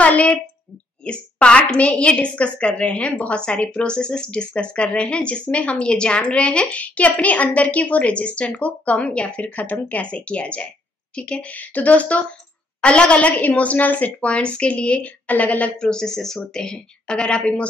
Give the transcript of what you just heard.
वाले इस पार्ट में ये डिस्कस कर रहे हैं, बहुत सारे प्रोसेसेस डिस्कस कर रहे हैं जिसमें हम ये जान रहे हैं कि अपने अंदर की वो रेजिस्टेंस को कम या फिर खत्म कैसे किया जाए। ठीक है, तो दोस्तों अलग अलग emotional set points के लिए अलग अलग प्रोसेसेस होते हैं। अगर आप